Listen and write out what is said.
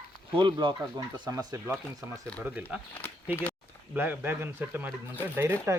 Hole block ಆಗುವಂಥ ಸಮಸ್ಯೆ, blocking ಸಮಸ್ಯೆ ಬರೋದಿಲ್ಲ. ಹೀಗೆ ಬ್ಯಾಗನ್ನು ಸೆಟ್ ಮಾಡಿದ ನಂತರ ಡೈರೆಕ್ಟಾಗಿ.